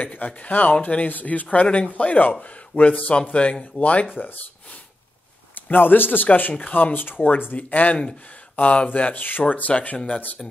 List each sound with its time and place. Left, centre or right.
0.0 s speech: left
1.0 s speech: left
5.5 s speech: left
7.5 s speech: left
9.4 s speech: left